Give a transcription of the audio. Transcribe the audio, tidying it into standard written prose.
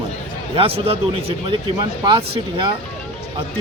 ह्या सुद्धा दोन्ही सीट, म्हणजे किमान 5 सीट ह्या अति.